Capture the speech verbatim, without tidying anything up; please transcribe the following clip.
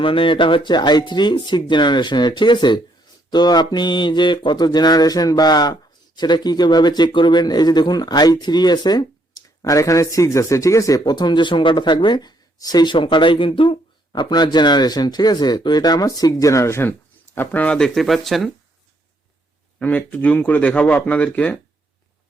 মানে এটা হচ্ছে I three six জেনারেশনের, ঠিক আছে? তো আপনি যে কত জেনারেশন বা সেটা কি কিভাবে চেক করবেন, এই যে দেখুন, I three আছে আর এখানে সিক্স আছে, ঠিক আছে? প্রথম যে সংখ্যাটা থাকবে সেই সংখ্যাটাই কিন্তু আপনার জেনারেশন, ঠিক আছে? তো এটা আমার সিক্স জেনারেশন, আপনারা দেখতে পাচ্ছেন। আমি একটু জুম করে দেখাবো আপনাদেরকে।